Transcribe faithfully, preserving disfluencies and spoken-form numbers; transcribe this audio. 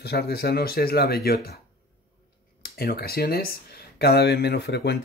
Artesanos es la bellota. En ocasiones, cada vez menos frecuente.